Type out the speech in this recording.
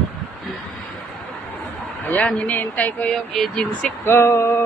Ayan, hinihintay ko yung agency ko.